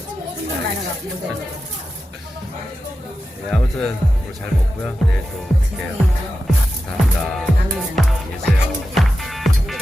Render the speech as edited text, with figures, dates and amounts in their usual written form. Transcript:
손님 많아갖고 못 예, 아무튼 오늘 잘 먹고요. 내일 또 뵐게요. 감사합니다. 안녕히 계세요.